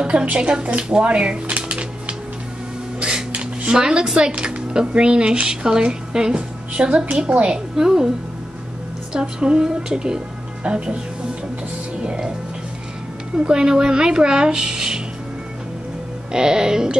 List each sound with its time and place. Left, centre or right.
0.2 s speech: right
1.7 s music: right
3.3 s speech: centre
4.4 s speech: right
7.7 s a woman's voice: centre
9.1 s a woman's voice: right
12.0 s speech: right
13.4 s speech: centre
16.3 s speech: centre